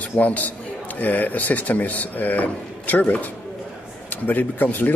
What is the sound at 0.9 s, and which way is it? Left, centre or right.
Speech, left.